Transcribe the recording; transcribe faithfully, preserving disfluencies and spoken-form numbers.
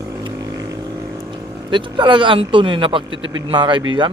Ito talaga ang tunay na pagtitipid, mga kaibigan.